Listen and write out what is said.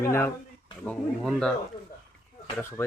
মৃণাল এবং মোহনদা, এরা সবাই।